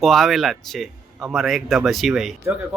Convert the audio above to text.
આવેલા જ છે અમારા એક ધાબા સિવાય. જો કે.